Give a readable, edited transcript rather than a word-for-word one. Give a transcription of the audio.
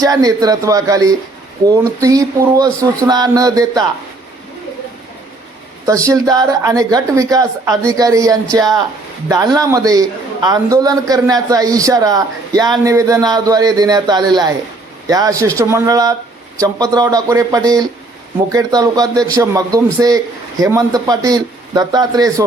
नेतृत्वाखाली कोणतीही पूर्वसूचना न देता तहसीलदार आणि गट विकास अधिकारी यांच्या दालनामध्ये आंदोलन करण्याचा इशारा या निवेदनाद्वारे देण्यात आलेला आहे. या शिष्टमंडळात चंपतराव डाकोरे पाटील, मुखेड तालुकाध्यक्ष मखदूम शेख, हेमंत पाटील, दत्तात्रय.